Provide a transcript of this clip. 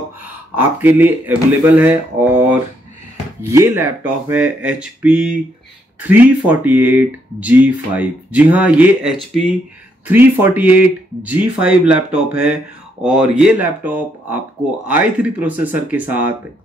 आपके लिए अवेलेबल है और ये लैपटॉप है HP 348 G5। जी हाँ, ये HP 348 G5 laptop है और ये लैपटॉप आपको i3 processor के साथ।